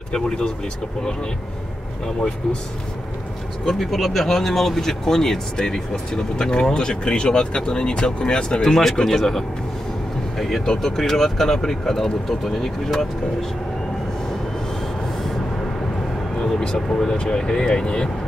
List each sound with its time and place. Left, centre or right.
0.1 s speech: centre
3.6 s speech: centre
16.3 s speech: centre